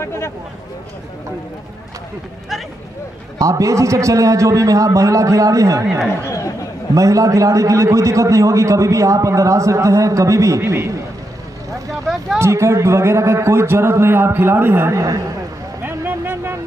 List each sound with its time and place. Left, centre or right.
0.0 s speech: left
3.3 s a man's voice: right
7.0 s a man's voice: right
12.4 s a man's voice: right
15.8 s a sound: right